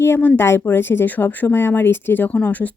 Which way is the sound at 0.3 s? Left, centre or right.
Left.